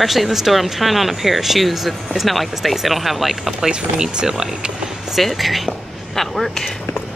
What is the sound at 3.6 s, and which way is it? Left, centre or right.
Speech, centre.